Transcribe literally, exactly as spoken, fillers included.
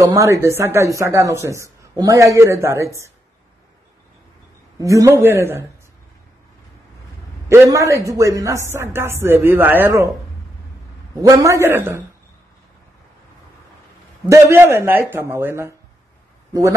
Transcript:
Marriage, the saga, you saga nonsense. Umaya yere direct. You know where direct. A marriage where na saga sebe ba ero. We ma yere direct. De bi na itama we na. We.